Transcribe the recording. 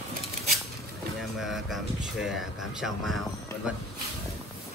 Anh em cám chòe, cám xào mào vân vân.